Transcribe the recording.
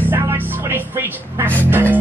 Sound like squiddy feet.